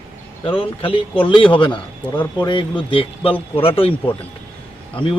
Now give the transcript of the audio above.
কারণ খালি করলেই হবে না, করার পরে এগুলো দেখভাল করাটাও ইম্পর্ট্যান্ট। আমি।